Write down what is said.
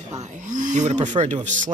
Bye. You would have preferred to have slept.